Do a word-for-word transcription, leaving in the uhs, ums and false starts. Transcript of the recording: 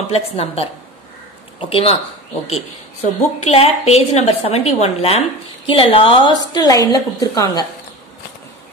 Complex number. ஓகேவா? Okay. So புக்ல page number seventy ஒன்ல கீழே லாஸ்ட் லைன்ல கொடுத்துருக்காங்க.